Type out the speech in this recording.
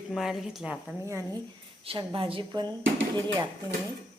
मळायला घेतलं आता मी आणि शाकभाजी पण केली आत्तीने.